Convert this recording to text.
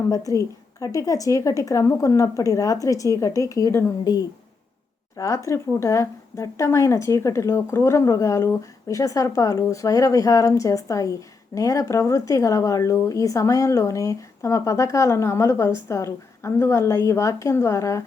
Number 3, కటిక చీకటి క్రమ్ముకున్నప్పటి రాత్రి చీకటి కీడు నుండి. రాత్రిపూట దట్టమైన చీకటిలో క్రూర మృగాలు, విషసర్పాలు స్వైర విహారం చేస్తాయి. నేర ప్రవృత్తి గలవాళ్ళు ఈ సమయంలోనే తమ పథకాలను అమలు పరుస్తారు. అందువల్ల ఈ వాక్యం ద్వారా.